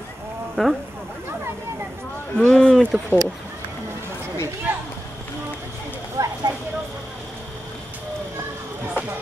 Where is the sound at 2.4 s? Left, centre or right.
Centre.